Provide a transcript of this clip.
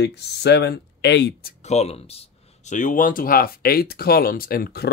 6, 7, 8 columns. So you want to have 8 columns and